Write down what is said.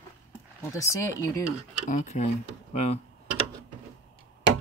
Well, to see it, you do. Okay, well.